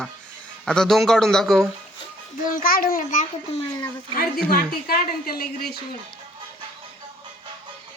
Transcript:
आता दोन काढून दाखव. दोन काढून दाखव तुम्हाला बस. अर्धी वाटी काढ आणि त्याला एक रेष ओढ.